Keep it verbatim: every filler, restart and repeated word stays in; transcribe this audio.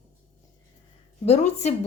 Беру цибулю.